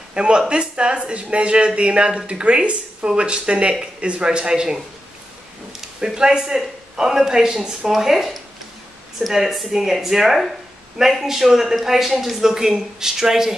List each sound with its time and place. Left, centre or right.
0.1 s speech: right
5.9 s speech: centre